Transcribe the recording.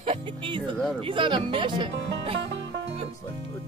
He's on a mission. Looks like.